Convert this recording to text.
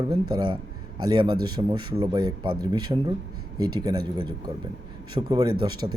করবেন তারা আলিয়া মাদ্রাসা মোড় 16/1 পাদ্রী মিশন রোড, এই ঠিকানায় যোগাযোগ করবেন। শুক্রবারে 10টা থেকে।